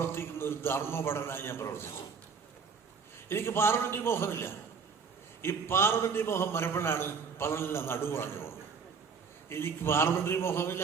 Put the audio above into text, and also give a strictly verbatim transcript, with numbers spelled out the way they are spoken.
പ്രവർത്തിക്കുന്ന ഒരു ധർമ്മഭടനായി ഞാൻ പ്രവർത്തിച്ചു. എനിക്ക് പാർലമെന്ററി മോഹമില്ല. ഈ പാർലമെന്ററി മോഹം വരുമ്പോഴാണ് പല നടുവ് വളഞ്ഞു പോകുന്നത്. എനിക്ക് പാർലമെന്ററി മോഹമില്ല.